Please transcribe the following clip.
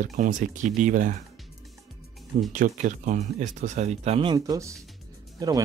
Cómo se equilibra Joker con estos aditamentos. Pero bueno.